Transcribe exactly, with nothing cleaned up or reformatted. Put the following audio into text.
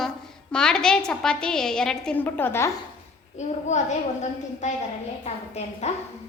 ಮಾಡಿದೆ ಚಪಾತಿ ಎರಡು ತಿಂದ್ಬಿಟ್ಟು ಹೋದ. ಇವ್ರಿಗೂ ಅದೇ ಒಂದೊಂದು ತಿಂತಾ ಇದ್ದಾರೆ, ಲೇಟ್ ಆಗುತ್ತೆ ಅಂತ.